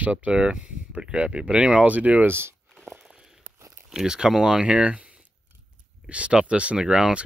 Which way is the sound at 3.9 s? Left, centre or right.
Centre.